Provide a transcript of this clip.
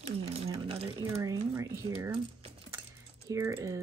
And we have another earring right here. Here is